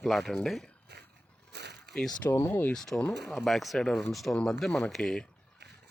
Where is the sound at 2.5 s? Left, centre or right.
Left.